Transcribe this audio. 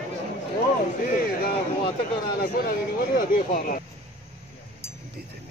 دې ته.